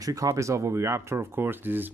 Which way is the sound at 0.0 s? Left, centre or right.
Right.